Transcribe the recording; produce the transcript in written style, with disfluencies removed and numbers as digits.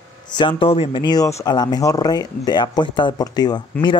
Sean todos bienvenidos a la mejor red de apuesta deportiva. Mira.